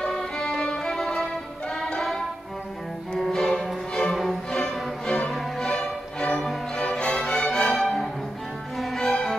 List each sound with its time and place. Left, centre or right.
0.1 s violin: centre
1.8 s music: centre
3.2 s cello: centre
3.9 s music: centre